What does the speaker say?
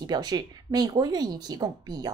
表示，美国愿意提供必要。